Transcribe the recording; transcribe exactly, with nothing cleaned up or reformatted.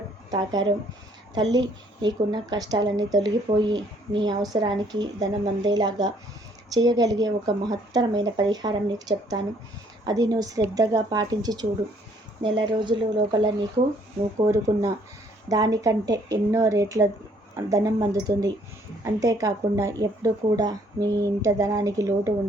తాకారో. తల్లి, నీకున్న కష్టాలన్నీ తొలగిపోయి నీ అవసరానికి ధనం అందేలాగా చేయగలిగే ఒక మహత్తరమైన పరిహారం నీకు చెప్తాను. అది నువ్వు శ్రద్ధగా పాటించి చూడు. నెల రోజుల లోపల నీకు నువ్వు కోరుకున్న దానికంటే ఎన్నో రేట్ల ధనం అందుతుంది. అంతేకాకుండా ఎప్పుడు కూడా మీ ఇంట ధనానికి లోటు ఉండదు.